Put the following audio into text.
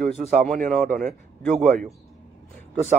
જોઈશું સામાન્ય અનામત અને જોગવાઈઓ. તો.